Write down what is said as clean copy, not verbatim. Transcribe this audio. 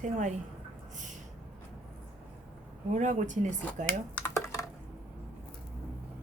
생활이 뭐라고 지냈을까요?